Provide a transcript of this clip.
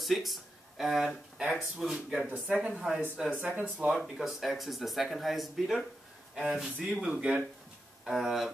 6, and X will get the second highest second slot because X is the second highest bidder, and Z will get